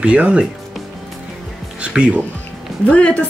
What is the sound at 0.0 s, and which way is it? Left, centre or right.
Speech, centre.